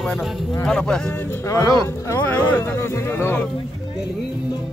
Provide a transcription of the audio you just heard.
Bueno, bueno pues. Salud. Salud.